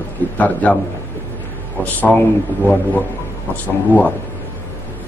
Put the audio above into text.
Sekitar jam 02.02.